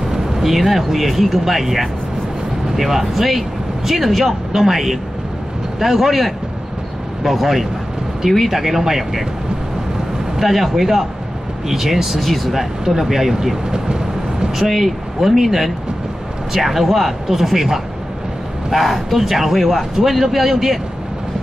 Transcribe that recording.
因为咱肺的气管歹去啊，对吧？所以这两种拢莫用，但有可能的？无可能吧？除非大家拢莫用电，大家回到以前石器时代，都能不要用电。所以文明人讲的话都是废话，啊，都是讲的废话，除非你都不要用电。